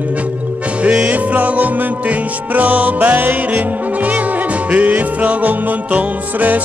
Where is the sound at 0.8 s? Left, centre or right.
Right.